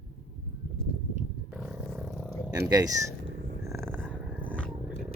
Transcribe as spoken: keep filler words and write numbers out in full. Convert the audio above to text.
Yan guys.